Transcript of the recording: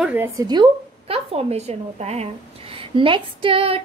Residue का formation होता है। नेक्स्ट।